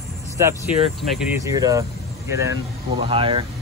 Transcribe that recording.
Steps here to make it easier to get in, a little bit higher.